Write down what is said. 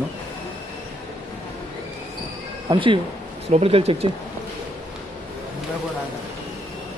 వంశీ లోపలికి వెళ్ళి చెక్ చేయి.